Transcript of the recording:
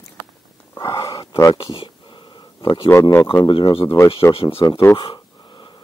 Taki ładny okoń będzie miał za 28 centów.